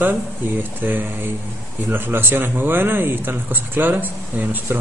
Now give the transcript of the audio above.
Y la relación es muy buena y están las cosas claras. Nosotros.